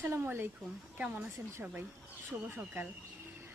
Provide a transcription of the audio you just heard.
আসসালামু আলাইকুম, কেমন আছেন সবাই? শুভ সকাল।